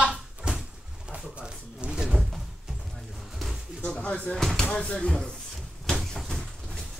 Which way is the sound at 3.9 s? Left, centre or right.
Left.